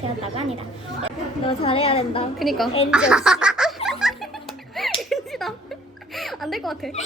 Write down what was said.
되었다고 합니다. 너 잘해야 된다. 그니까. NG 없이. NG다. 안 될 것 같아.